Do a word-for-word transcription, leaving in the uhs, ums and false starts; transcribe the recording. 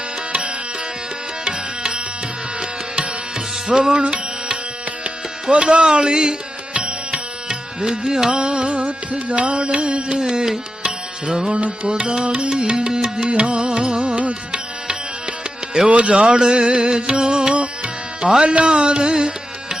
શ્રવણ કોદાળી લીધી હાથ જાડે જે, શ્રવણ કોદાળી લીધી હાથ, એવો જાડે જો આલ્યા રે.